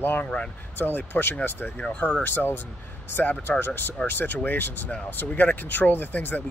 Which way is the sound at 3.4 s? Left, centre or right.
Left.